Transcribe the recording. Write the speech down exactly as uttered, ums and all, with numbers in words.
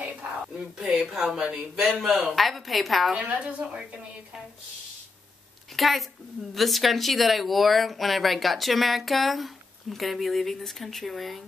PayPal. PayPal money. Venmo. I have a PayPal. Venmo doesn't work in the U K. Guys, the scrunchie that I wore whenever I got to America, I'm gonna be leaving this country wearing.